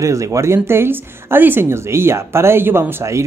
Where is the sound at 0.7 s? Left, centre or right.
Right.